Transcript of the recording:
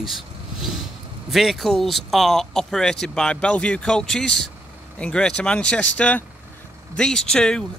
Vehicles are operated by Bellevue Coaches in Greater Manchester. These two